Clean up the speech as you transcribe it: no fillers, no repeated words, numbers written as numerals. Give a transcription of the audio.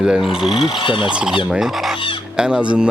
Lütfen esirgemeyin. En azından.